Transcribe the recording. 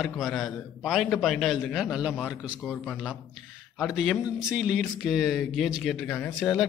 வராது. பாயிண்ட் பாயிண்டாக எழுதுங்க, நல்ல மார்க் ஸ்கோர் பண்ணலாம். அடுத்து MC leads gauge கேட்டிருக்காங்க. சில.